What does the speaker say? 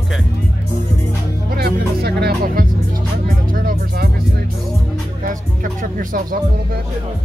Okay. What happened in the second half offensively? Just, I mean, the turnovers, obviously, just guys kept tripping yourselves up a little bit.